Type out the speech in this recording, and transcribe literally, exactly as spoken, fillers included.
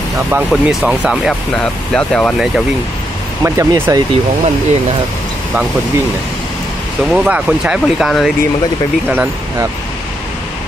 บางคนมี สองสาม แอปนะครับแล้วแต่วันไหนจะวิ่ง มันจะมีสถิติของมันเองนะครับบางคนวิ่งเนี่ย สมมุติว่าคนใช้บริการอะไรดีมันก็จะไปวิ่งอันนั้นนะครับ